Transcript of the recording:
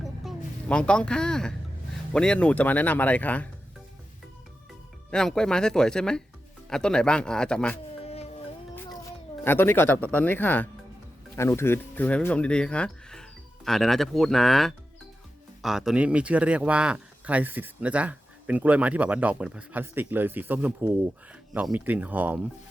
มองกล้องค่ะ วันนี้หนูจะมาแนะนำอะไรคะ แนะนำกล้วยไม้สวยๆใช่ไหมอ่ะต้นไหนบ้างอ่ะจับมา อ่ะต้นนี้ก่อนจับต้นนี้ค่ะ อ่ะหนูถือให้ผู้ชมดีๆค่ะ เดี๋ยวนะจะพูดนะ ตัวนี้มีชื่อเรียกว่าไคลซิสนะจ๊ะ เป็นกล้วยไม้ที่แบบว่าดอกเหมือนพลาสติกเลยสีส้มชมพู ดอกมีกลิ่นหอม